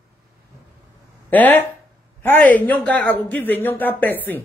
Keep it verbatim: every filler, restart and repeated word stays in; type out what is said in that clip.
Eh? How a younger, I will give a younger person.